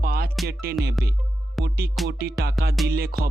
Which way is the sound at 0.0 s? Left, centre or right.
Right.